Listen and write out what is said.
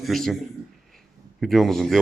Versin. Videomuzun